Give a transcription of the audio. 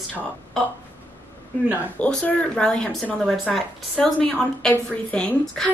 Top. Oh, no. Also, Riley Hempson on the website sells me on everything. It's kind